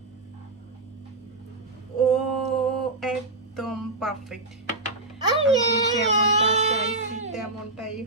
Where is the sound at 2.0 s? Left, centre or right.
Centre.